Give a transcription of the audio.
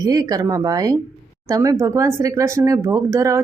હે કર્માબાઈ, તમે ભગવાન શ્રી કૃષ્ણને ભોગ ધરાવો.